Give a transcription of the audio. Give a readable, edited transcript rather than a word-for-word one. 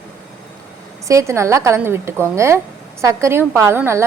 சேர்த்து நல்லா கலந்து விட்டுக்கோங்க. சர்க்கரையும் பாலும் நல்லா